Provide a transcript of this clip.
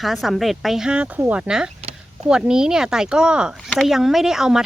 คะสำเร็จไป 5 ขวดนะ ขวดนี้เนี่ยต่ายก็จะยังไม่ได้เอามา